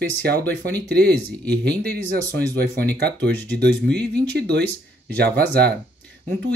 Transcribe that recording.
Especial do iPhone 13 e renderizações do iPhone 14 de 2022 já vazaram. Um